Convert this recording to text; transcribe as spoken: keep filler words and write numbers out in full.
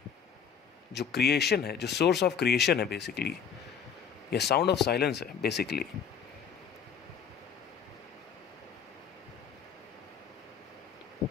जो क्रिएशन है, जो source of creation है बेसिकली, या sound of silence है बेसिकली।